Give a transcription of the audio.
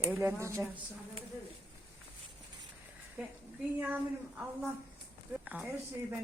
Evlendireceğim. Bünyamin'im Allah her şeyi ben.